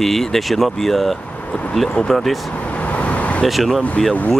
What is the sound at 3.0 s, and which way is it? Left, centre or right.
Vehicle, left.